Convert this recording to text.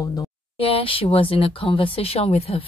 Here she was in a conversation with her